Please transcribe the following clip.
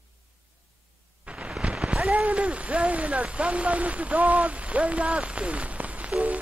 Her name is Jane, sung by Mr. George J. Gaskin.